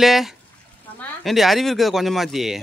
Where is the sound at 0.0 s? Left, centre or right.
Centre.